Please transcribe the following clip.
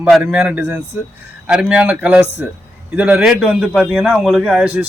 ரொம்ப அருமையான டிசைன்ஸு, அருமையான கலர்ஸு. இதோட ரேட் வந்து பார்த்தீங்கன்னா உங்களுக்கு ஆஸ்.